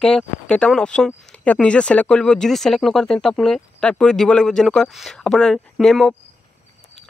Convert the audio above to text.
কেইটামান অপশ্যন ইয়াত নিজে চিলেক্ট কৰি ল'ব। যদি চিলেক্ট নকৰে, তেন্তে আপুনি টাইপ কৰি দিব লাগিব। যেনেকুৱা আপোনাৰ নেম অফ।